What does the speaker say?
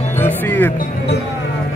You see it.